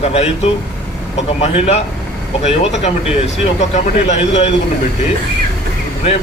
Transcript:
ఒక రైతు, ఒక మహిళ, ఒక యువత కమిటీ వేసి ఒక కమిటీలో ఐదుగురు ఐదుగురిని పెట్టి రేపు.